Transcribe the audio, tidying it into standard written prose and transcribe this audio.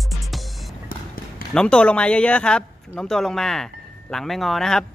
โน้มตัวลงมาเยอะๆครับโน้มตัวลงมาหลังไม่งอนะครับ